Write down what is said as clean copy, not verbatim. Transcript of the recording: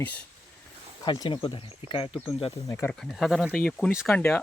खालची नको धरायला, ती काय तुटून जातच नाही कारखान्यात. साधारणतः 19 कांड्या.